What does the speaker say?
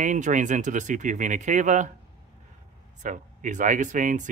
Drains into the superior vena cava. So azygos vein,